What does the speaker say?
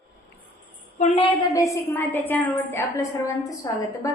पुन्हा एकदा बेसिक माहिती चॅनलवरती आपलं सर्वांचं स्वागत. बघा.